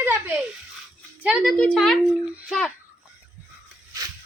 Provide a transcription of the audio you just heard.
যাবে, ছেড়ে দে, তুই ছাড় ছাড়।